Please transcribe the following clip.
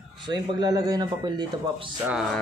So yung paglalagay ng papel dito, Paps,